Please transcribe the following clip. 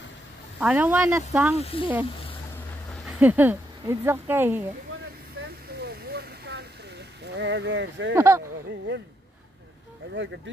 I don't wanna sunk there. It's okay. You want to send to a warm country. Well, that's what I'm saying. Who wouldn't? I'd like to be.